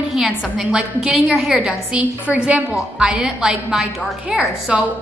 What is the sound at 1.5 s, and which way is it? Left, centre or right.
A woman's voice, centre.